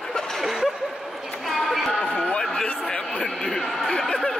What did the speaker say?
What just happened, dude?